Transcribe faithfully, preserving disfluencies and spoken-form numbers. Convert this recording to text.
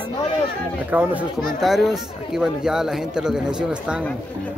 Acá van sus comentarios. Aquí, bueno, ya la gente de la organización están.